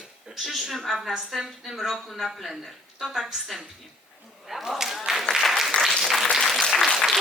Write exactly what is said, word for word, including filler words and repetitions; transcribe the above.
W przyszłym, a w następnym roku na plener. To tak wstępnie.